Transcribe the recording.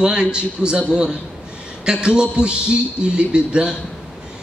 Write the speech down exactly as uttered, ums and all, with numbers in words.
Одуванчик у забора, как лопухи и лебеда.